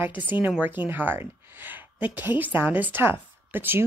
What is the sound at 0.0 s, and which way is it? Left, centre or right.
A woman's voice, right.